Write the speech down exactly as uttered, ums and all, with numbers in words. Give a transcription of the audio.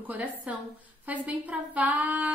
Coração, faz bem para várias.